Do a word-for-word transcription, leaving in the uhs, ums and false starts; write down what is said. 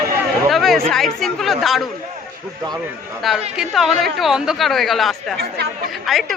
তবে সাইট সিনগুলো দারুণ। খুব দারুণ। দারুণ, কিন্তু আমাদের একটু অন্ধকার হয়ে গেল আস্তে আস্তে। আর একটু।